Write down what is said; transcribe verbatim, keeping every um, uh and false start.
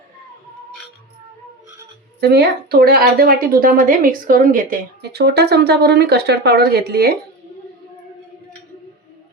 तर मी थोड्या अर्धे वाटी दुधामध्ये मिक्स करून घेते. छोटा चमचा भरून मी कस्टर्ड पावडर घेतली आहे.